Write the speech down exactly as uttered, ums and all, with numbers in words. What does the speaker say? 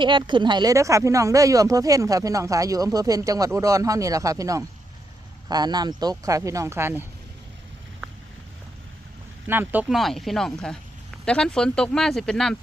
S ขึ้นให้เลยเด้อค่ะพี่น้องเด้ออยู่อำเภอเพ็ญค่ะพี่น้องค่ะอยู่อำเภอเพ็ญจังหวัดอุดรเฮานี่แหละค่ะพี่น้อง ค่ะน้ำตกค่ะพี่น้องค่ะนี่ น้ำตกหน่อยพี่น้องค่ะ แต่คันฝนตกมาสิเป็นน้ำ